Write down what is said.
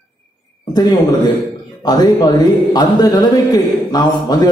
தெரியும் உங்களுக்கு. அதே மாதிரி அந்த நிலைமைக்கு நாம் வந்து.